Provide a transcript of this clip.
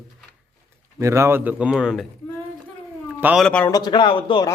మీరు రావద్దు, గమ్మునండి. పాముల పాడ ఉండొచ్చు ఇక్కడ, వద్దు.